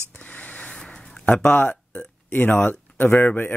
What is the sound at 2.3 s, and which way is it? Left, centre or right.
Speech, left.